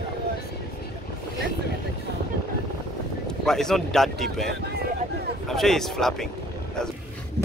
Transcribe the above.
But it's not that deep, eh? I'm sure he's flapping. That's.